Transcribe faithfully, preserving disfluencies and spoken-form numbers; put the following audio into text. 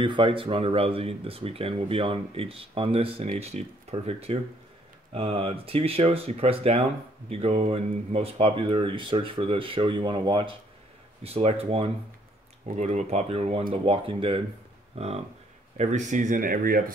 Fights, Ronda Rousey this weekend will be on H on this in H D Perfect too. Uh, the T V shows, you press down, you go in most popular, you search for the show you wanna watch. You select one. We'll go to a popular one, The Walking Dead. Um, every season, every episode.